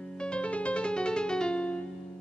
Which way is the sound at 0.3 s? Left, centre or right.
Left.